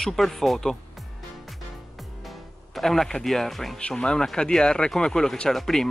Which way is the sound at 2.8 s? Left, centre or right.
Centre.